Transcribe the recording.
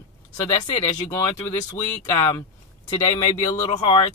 So that's it. As you're going through this week, today may be a little hard.